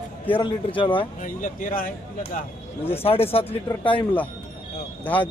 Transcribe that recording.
13 litre चालू आहे. हिला 13 आहे, तिला 10. म्हणजे 7.5 लिटर टाइमला. 10.